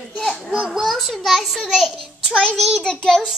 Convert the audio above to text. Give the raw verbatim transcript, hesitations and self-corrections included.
Yeah, well, wolves are nice, so they try to eat the ghost.